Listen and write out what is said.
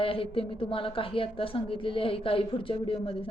आहेत ते मी तुम्हाला काही आत्ता सांगितलेले आहे, काही पुढच्या व्हिडिओमध्ये.